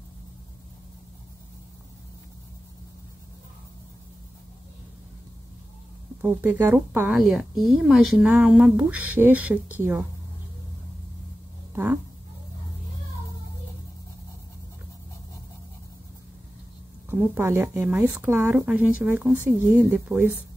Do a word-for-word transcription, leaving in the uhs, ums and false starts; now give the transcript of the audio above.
Vou pegar o palha e imaginar uma bochecha aqui, ó, tá? Como o palha é mais claro, a gente vai conseguir depois.